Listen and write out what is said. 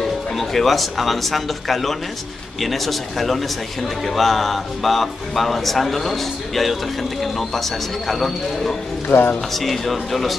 Como que vas avanzando escalones y en esos escalones hay gente que va avanzándolos y hay otra gente que no pasa ese escalón, ¿no? Claro. Así yo lo